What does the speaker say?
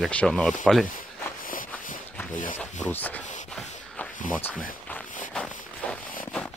Jaksie ono odpali, bo jest mróz mocny.